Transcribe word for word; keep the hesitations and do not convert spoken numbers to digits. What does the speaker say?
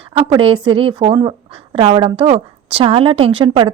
అప్పుడే సిరి ఫోన్ రావడంతో చాలా టెన్షన్ పడుతూ.